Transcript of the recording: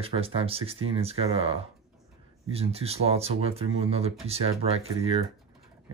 Express times 16. It's got a using two slots, so we have to remove another PCI bracket here.